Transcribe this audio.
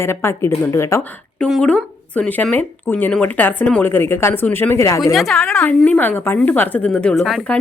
നിരപ്പാക്കി ഇടുന്നുണ്ട് കേട്ടോ. ടുങ്കുടും സുനിഷമ്മയും കുഞ്ഞനും കൂടെ ടെറസിന് മുകളിൽ കയറി. കാരണം സുനിഷമ്മയ്ക്ക് ഒരു ആഗ്രഹം കണ്ണി മാങ്ങ പണ്ട് പറിച്ച് തിന്നതേ ഉള്ളൂ. അപ്പോൾ.